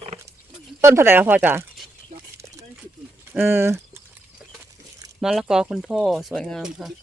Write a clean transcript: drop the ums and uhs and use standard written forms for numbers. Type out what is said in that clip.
ต้นเท่าไหร่ละพ่อจ๋า เออ มะละกอคุณพ่อสวยงามค่ะ